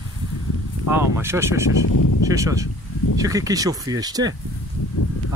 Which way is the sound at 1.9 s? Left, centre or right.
Left.